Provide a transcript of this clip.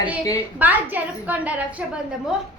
బాగా జరుపుకోండి రక్షాబంధము.